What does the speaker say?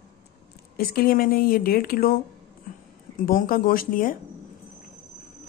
इसके लिए मैंने ये 1.5 किलो बोंग का गोश्त लिया है।